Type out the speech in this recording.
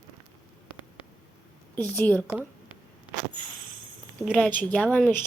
Зірка. До речі, я вам ще.